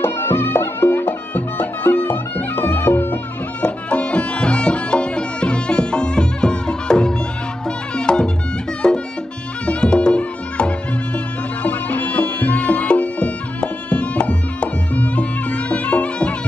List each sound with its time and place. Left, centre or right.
0.0 s music: left
0.5 s music: left
1.3 s music: left
3.6 s music: left